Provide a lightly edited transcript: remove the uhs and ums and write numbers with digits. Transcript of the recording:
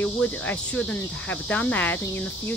I shouldn't have done that in the future.